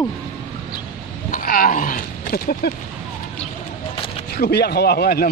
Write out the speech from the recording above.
Ah! Kuya, kawawa naman.